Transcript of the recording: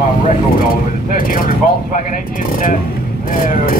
Record holder with a 1300 Volkswagen engine.